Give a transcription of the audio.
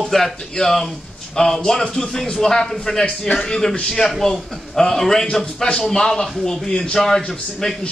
That one of two things will happen for next year. Either Mashiach will arrange a special malach who will be in charge of making